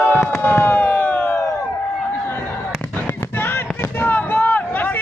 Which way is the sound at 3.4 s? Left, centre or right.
Left.